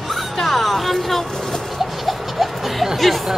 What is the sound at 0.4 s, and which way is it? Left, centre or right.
Music, centre.